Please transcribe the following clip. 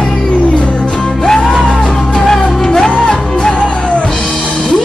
No, no, no, no.